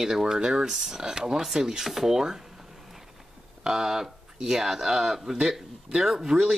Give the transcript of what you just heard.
There were. There was, I want to say at least four. Yeah, they're really